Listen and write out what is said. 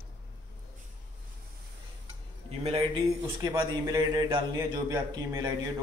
Email ID, उसके बाद email ID डालनी है, जो भी आपकी ईमेल आईडी है।